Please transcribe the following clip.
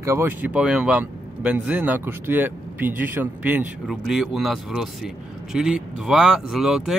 Ciekawości powiem wam, benzyna kosztuje 55 rubli u nas w Rosji, czyli 2 zł.